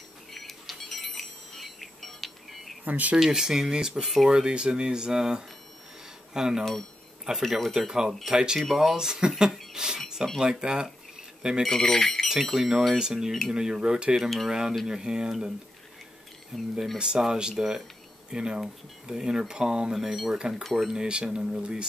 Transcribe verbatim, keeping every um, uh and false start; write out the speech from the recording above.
I'm sure you've seen these before. These are these, uh, I don't know, I forget what they're called, Tai Chi balls? Something like that. They make a little tinkly noise, and you, you know, you rotate them around in your hand, and, and they massage the, you know, the inner palm, and they work on coordination and release.